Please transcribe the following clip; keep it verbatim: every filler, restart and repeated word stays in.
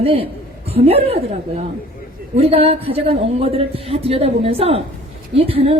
검열을 하더라고요. 우리가 가져간 원고들을 다 들여다보면서 이 단어는